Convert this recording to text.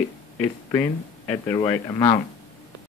It spin at the right amount.